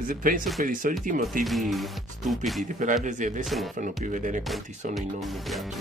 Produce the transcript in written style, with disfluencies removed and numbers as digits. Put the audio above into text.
Penso per i soliti motivi stupidi di privacy adesso non fanno più vedere quanti sono i non mi piace.